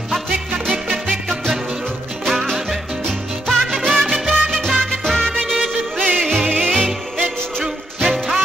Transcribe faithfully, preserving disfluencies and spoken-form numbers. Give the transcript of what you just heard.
A tick, a tick, a tick, a good timing. Talk, a talk, a talk, a talk, a timing is a thing. It's true. Your